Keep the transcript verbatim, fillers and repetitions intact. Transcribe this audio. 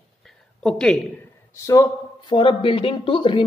Okay, so for a building to